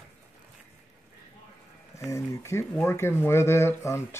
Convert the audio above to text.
And you keep working with it until